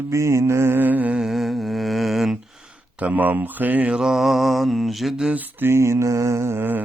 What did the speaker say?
Bînin, temam xêran ji distînin.